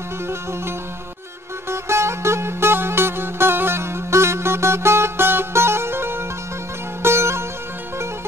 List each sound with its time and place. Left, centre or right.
1.7 s music: right
7.0 s sitar: right